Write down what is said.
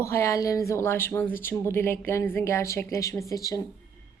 Bu hayallerinize ulaşmanız için, bu dileklerinizin gerçekleşmesi için.